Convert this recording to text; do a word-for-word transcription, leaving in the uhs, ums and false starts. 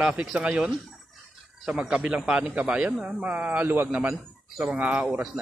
Traffic sa ngayon sa magkabilang panig, kabayan, maluwag naman sa mga oras na.